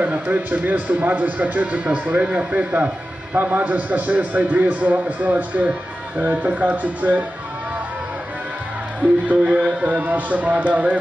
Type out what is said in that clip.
Na trećem mjestu, Mađarska četvrta, Slovenija peta, pa Mađarska šesta i dvije slovačke trkačice. I tu je naša mlada Lena.